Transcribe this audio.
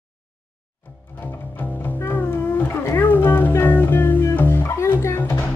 (no speech)